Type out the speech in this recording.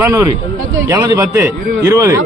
700, 710, 20.